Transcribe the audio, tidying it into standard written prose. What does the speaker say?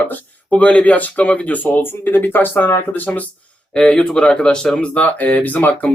Bu böyle bir açıklama videosu olsun. Bir de birkaç tane arkadaşımız, YouTuber arkadaşlarımız da bizim hakkımızda.